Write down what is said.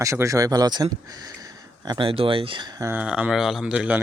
আশা করি সবাই ভালো আছেন। আপনাদের দোয়ায় আমরা আলহামদুলিল্লাহ।